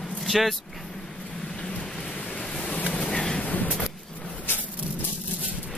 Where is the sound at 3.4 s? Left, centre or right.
Left.